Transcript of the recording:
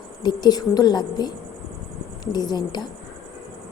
দেখতে সুন্দর লাগবে ডিজাইনটা।